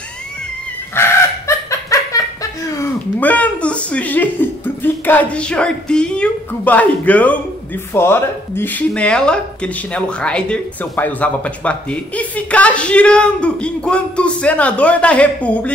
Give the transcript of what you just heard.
Manda o sujeito ficar de shortinho, com o barrigão de fora, de chinela, aquele chinelo Rider que seu pai usava pra te bater, e ficar girando enquanto o senador da República.